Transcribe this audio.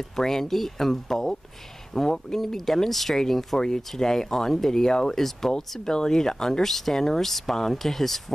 Brandy and Bolt. And what we're going to be demonstrating for you today on video is Bolt's ability to understand and respond to his